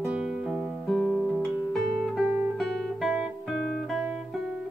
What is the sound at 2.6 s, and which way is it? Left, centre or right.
Guitar, centre.